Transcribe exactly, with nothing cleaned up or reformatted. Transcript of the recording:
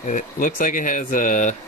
It looks like it has a